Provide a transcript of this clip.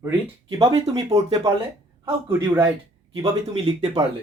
read? কিভাবে তুমি পড়তে পারলে? How could you write? কিভাবে তুমি লিখতে পারলে?